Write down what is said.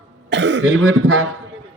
Helmet থাক।